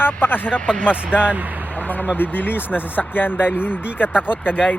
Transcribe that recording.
Napakasarap pagmasdan ang mga mabibilis na sasakyan dahil hindi ka takot kagaya.